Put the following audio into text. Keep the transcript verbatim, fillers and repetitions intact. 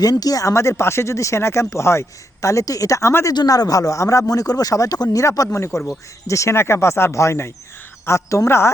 Even কি আমাদের পাশে যদি সেনা ক্যাম্প হয়, তাহলে তো এটা আমাদের জন্য আরও ভালো। আমরা মনে করব, সবাই তখন নিরাপদ মনে করব যে সেনা ক্যাম্প আছে, আর ভয় নাই। আর তোমরা।